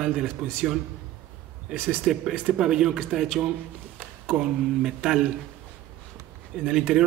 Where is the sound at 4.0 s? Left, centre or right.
Right.